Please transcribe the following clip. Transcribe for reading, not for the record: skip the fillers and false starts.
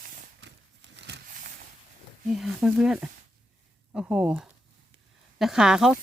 นี่ค่ะเพื่อนๆ โอ้โห แต่ขาเขา